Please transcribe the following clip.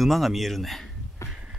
沼が見えるね。